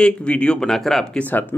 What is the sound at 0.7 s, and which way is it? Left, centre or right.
Speech, centre.